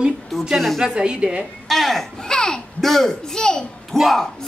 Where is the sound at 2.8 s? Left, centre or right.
Centre.